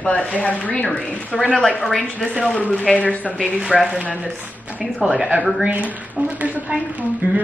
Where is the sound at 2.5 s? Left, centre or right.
Left.